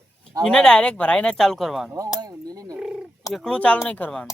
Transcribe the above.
એને ડાયરેક્ટ ભરાઈને જ ચાલુ કરવાનું. હવે હોય મેલીને. એકલું ચાલુ નહીં કરવાનું.